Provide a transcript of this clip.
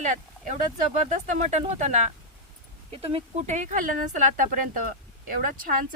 एवढं जबरदस्त मटण होतं ना की तुम्ही कुठेही खाल्लं नसेल आतापर्यंत, एवढं छान.